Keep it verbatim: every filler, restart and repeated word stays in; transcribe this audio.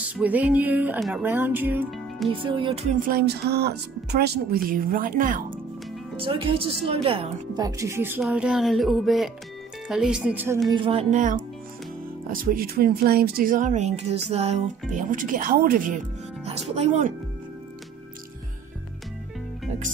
Within you and around you, and you feel your twin flame's heart present with you right now. It's okay to slow down. In fact, if you slow down a little bit, at least internally right now, that's what your twin flame's desiring, because they'll be able to get hold of you. That's what they want.